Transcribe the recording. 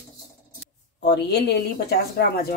और ये ले ली 50 ग्राम अजवाइन।